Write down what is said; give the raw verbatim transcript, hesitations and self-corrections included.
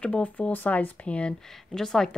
Full-size pen, and just like the